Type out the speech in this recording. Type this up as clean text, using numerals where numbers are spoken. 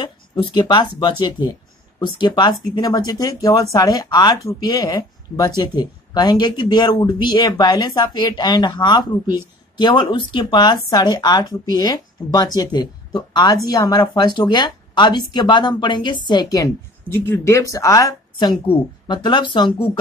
उसके पास बचे थे। उसके पास कितने बचे थे? केवल 8.5 रुपये बचे थे। कहेंगे कि there would be a balance of 8.5 rupees, केवल उसके पास 8.5 रुपये बचे थे। तो आज ये हमारा फर्स्ट हो गया। अब इसके बाद हम पढ़ेंगे सेकेंड, जो कि डेब्ट्स are शंकु, मतलब शंकु।